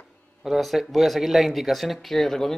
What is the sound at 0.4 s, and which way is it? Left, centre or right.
Speech, centre.